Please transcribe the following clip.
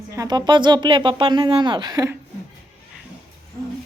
हा, पप्पा झोपले, पप्पा नाही जाणार.